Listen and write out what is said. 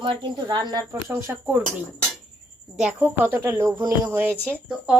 তোমার কিন্তু রান্নার প্রশংসা করবেই। দেখো কতটা লোভনীয় হয়েছে। তো।